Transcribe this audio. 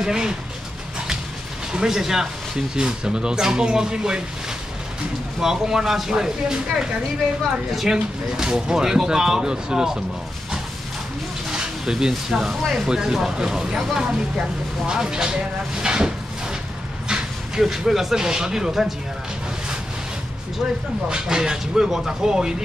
啥物？想欲食啥？星星什么东西？讲我紧卖，无讲我哪收的？ 1000。我后来在斗六吃了什么？随便吃啊，会吃饱就好了。叫一尾共算50，你就趁钱啊啦。一尾算50。对啊，一尾50块。